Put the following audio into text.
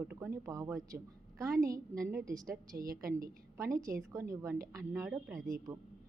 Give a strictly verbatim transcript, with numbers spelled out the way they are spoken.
కొట్టుకుని పోవచ్చు. కానీ నన్ను డిస్టర్బ్ చెయ్యకండి. పని చేసుకోనివ్వండి అన్నాడు ప్రదీప్.